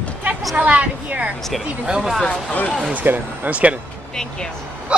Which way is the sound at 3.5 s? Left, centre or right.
Right.